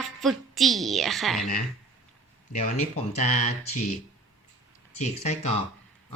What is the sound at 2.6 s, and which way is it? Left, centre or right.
Speech, centre.